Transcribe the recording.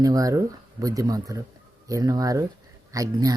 వారు బుద్ధిమంతులు, వినవారు అజ్ఞానులు.